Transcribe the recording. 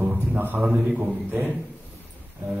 Խորհրդի նախարարների կոմիտեն։